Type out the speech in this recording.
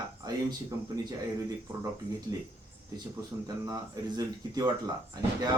IMC कंपनीचे आयुर्वेदिक product घेतले, त्याच्यापासून त्यांना रिझल्ट किती वाटला आणि त्या.